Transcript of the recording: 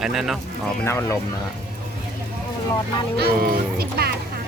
อันนั้นเนาะอ๋อเป็นน้ำอัดลมนะฮะ หลอดมาเร็ว เออ 10 บาทค่ะ